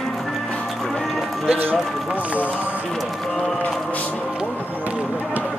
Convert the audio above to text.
Gde ćeš?